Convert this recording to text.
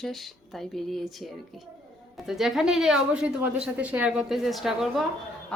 শেষ, তাই বেরিয়েছি আর কি। তো যেখানেই যাই অবশ্যই তোমাদের সাথে শেয়ার করতে চেষ্টা করব।